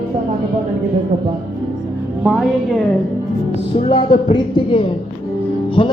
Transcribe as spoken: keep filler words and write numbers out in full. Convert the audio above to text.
ಅನುಭವ ನನಗೆ ಬೇಕಪ್ಪ. ಮಾಯೆಗೆ, ಸುಳ್ಳಾದ ಪ್ರೀತಿಗೆ. ಹೊಲ.